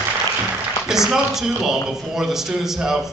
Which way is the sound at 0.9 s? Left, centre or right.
Centre.